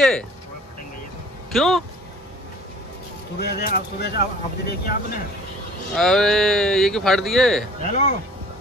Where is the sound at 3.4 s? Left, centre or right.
Left.